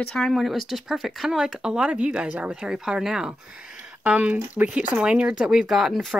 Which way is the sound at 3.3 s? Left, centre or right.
Right.